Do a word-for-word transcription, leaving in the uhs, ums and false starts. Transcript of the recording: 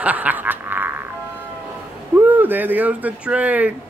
Woo, there goes the train.